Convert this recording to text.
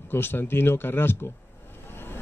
Constantino Carrasco.